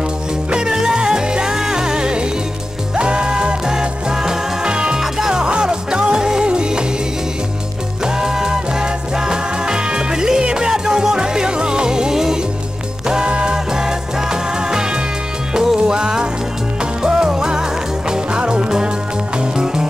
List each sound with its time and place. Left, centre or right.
0.5 s music: centre
8.0 s music: centre